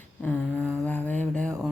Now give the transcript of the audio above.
വാവ ഇവിടെ.